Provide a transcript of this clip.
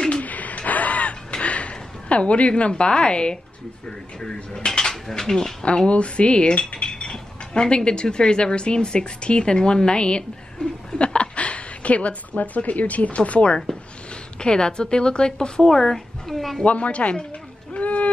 What are you gonna buy? Tooth Fairy carries that much cash. We'll see. I don't think the Tooth Fairy's ever seen 6 teeth in one night. Okay, let's look at your teeth before. Okay, that's what they look like before. One more time.